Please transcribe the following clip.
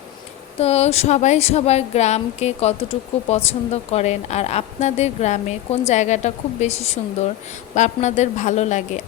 তো সবাই সবার গ্রামকে কতটুকু পছন্দ করেন, আর আপনাদের গ্রামে কোন জায়গাটা খুব বেশি সুন্দর বা আপনাদের ভালো লাগে।